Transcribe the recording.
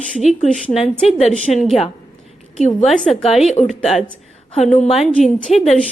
श्रीकृष्णांचे दर्शन घ्या किंवा सकाळी उठताच हनुमानजींचे दर्शन.